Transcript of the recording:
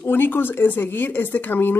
Únicos en seguir este camino.